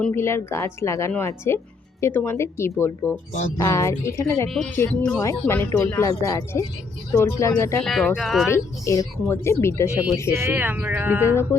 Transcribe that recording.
বোগেনভিলার গাছ লাগানো আছে যে তোমাদের কি বলবো। আর এখানে দেখো চেকিং হয়, মানে টোল প্লাজা আছে, টোল প্লাজাটা ক্রস করেই এরকম হচ্ছে বিদ্যাসাগর সেতু। বিদ্যাসাগর।